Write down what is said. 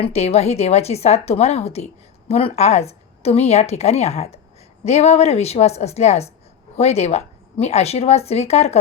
तेव्हाही देवाची साथ तुम्हाला होती, म्हणून आज तुम्ही या ठिकाणी आहात. देवावर विश्वास असल्यास, होय देवा, मी आशीर्वाद स्वीकार.